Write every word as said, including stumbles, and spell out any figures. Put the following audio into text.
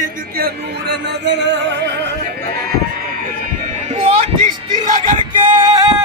के नूर नजर वो चिश्ती लगर के।